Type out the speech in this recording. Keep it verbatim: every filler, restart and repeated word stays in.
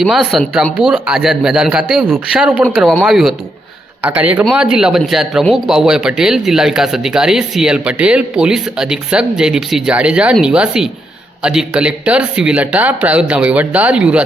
માં સંતરામપુર આઝાદ મેદાન ખાતે વૃક્ષારોપણ કરવામાં આવ્યું હતું. આ કાર્યક્રમમાં જિલ્લા પંચાયત પ્રમુખ બાબુભાઈ પટેલ, જિલ્લા વિકાસ અધિકારી સીએલ પટેલ, પોલીસ અધિક્ષક જયદીપસિંહ જાડેજા, નિવાસી અધિક કલેક્ટર સીવી લટા, પ્રાયોજના વહીવટદાર યુવરાજ.